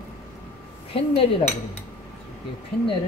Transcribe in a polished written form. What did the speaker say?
펜넬이라고 그래요. 펜넬을.